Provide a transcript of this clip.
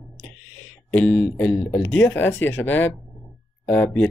ال DFS يا شباب.